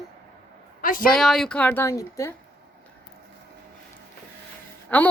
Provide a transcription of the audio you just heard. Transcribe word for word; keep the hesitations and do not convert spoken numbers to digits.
Aşağı Bayağı yukarıdan gitti. Ama